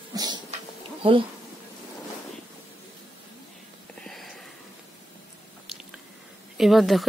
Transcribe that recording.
হলো। এবার দেখো।